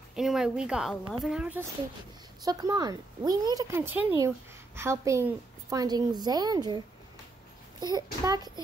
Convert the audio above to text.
Anyway, we got 11 hours of sleep. So come on, we need to continue helping finding Xander back.